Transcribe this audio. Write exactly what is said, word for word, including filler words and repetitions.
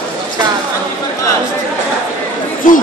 Su!